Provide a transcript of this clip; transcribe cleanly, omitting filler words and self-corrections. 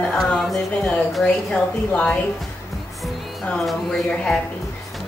Living a great, healthy life where you're happy.